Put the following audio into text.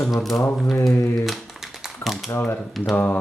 Przewodowy kontroler do